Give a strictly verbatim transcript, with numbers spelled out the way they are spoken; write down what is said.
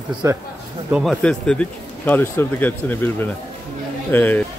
Domatese domates dedik, karıştırdık hepsini birbirine. Ee,